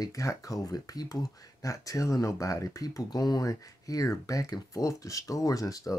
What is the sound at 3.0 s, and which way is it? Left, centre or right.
Speech, left.